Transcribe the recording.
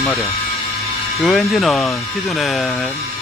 말이야. 요 엔진은 기존에